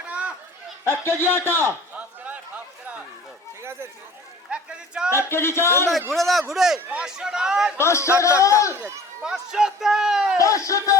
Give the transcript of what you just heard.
1 KG আটা, 1 KG চাল। ঘুরে দাও, ঘুরে। 500 ডাল, 500। 500।